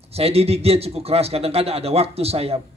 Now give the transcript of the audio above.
Saya didik dia cukup keras, kadang-kadang ada waktu saya.